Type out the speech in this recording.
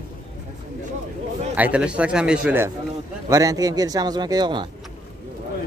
Aytilishi 85 bo'lyapti. Variantiga ham kelishamizmi aka, yo'qmi?